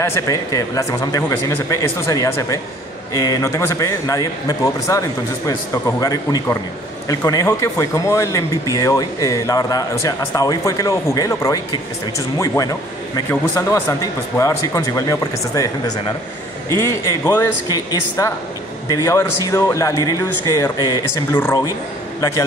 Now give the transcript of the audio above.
SP, que lastimosamente jugué sin SP, esto sería SP. No tengo SP, nadie me pudo prestar, entonces pues tocó jugar Unicornio. El conejo, que fue como el MVP de hoy, la verdad, o sea, hasta hoy fue que lo jugué, lo probé y que este bicho es muy bueno, me quedó gustando bastante y pues voy a ver si consigo el mío porque este es de cenar. Y Godes, que esta debía haber sido la Lyrilusc que es en Blue Robin, la que